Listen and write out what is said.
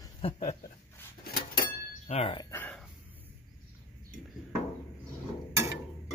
All right.